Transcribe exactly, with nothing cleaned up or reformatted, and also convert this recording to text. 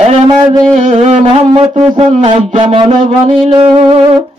এর মাঝে মোহাম্মদ হোসেন নাজ্জামল বনিল।